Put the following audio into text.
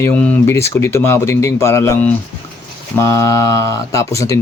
Yung bilis ko dito, mga kabutingting, para lang matapos natin.